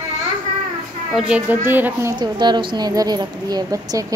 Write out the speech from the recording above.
और ये गद्दी रखनी थी उधर, उसने इधर ही रख दी है। बच्चे।